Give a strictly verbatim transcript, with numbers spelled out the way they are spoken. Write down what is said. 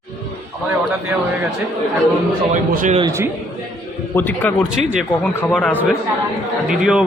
আমাদের অর্ডার দেওয়া হয়ে গেছে, এখন সবাই বসে রয়েছি, প্রতীক্ষা করছি যে কখন খাবার আসবে। আর দিদিও।